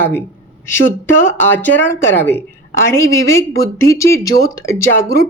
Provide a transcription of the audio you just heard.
शुद्ध आचरण करावे आणि विवेक बुद्धीची ज्योत जागृत.